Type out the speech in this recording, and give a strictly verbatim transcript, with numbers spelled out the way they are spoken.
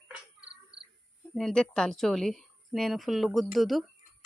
నేను ದೆತ್ತಾಲ್ ಚೋಲಿ. ನೇನು ಫುಲ್ಲು ಗುದ್ದುದು.